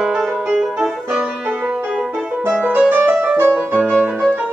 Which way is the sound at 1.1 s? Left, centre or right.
Right.